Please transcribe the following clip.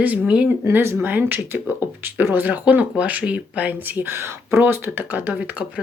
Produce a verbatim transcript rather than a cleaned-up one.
не зменшить розрахунок вашої пенсії. Просто така довідка про